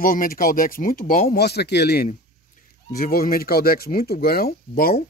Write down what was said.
Desenvolvimento de caudex muito bom. Mostra aqui, Eline. Desenvolvimento de caudex muito bom.